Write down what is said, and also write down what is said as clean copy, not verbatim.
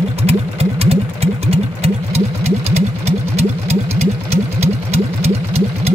(no speech)